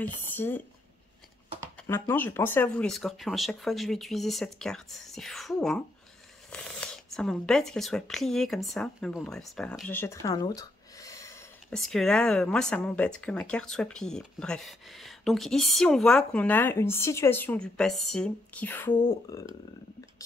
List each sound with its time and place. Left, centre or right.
0.3 s speech: centre
1.8 s speech: centre
11.7 s speech: centre